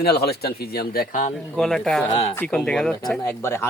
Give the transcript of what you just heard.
Holstein Friesian দেখান, গলাটা চিকন দেখা যাচ্ছে। একবারে।